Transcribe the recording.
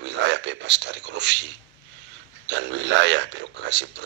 Wilayah bebas dari korupsi dan wilayah birokrasi.